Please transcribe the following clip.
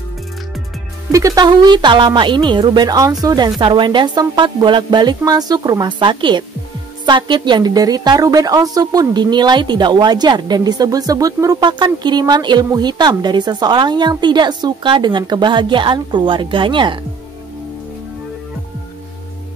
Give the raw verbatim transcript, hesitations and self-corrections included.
Diketahui tak lama ini Ruben Onsu dan Sarwendah sempat bolak-balik masuk rumah sakit. Sakit yang diderita Ruben Onsu pun dinilai tidak wajar dan disebut-sebut merupakan kiriman ilmu hitam dari seseorang yang tidak suka dengan kebahagiaan keluarganya.